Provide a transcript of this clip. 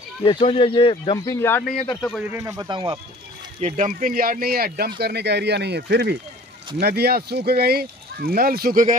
ये सोचिए, ये डंपिंग यार्ड नहीं है दर्शकों, ये भी मैं बताऊं आपको, ये डंपिंग यार्ड नहीं है, डंप करने का एरिया नहीं है। फिर भी नदियां सूख गई, नल सूख गए।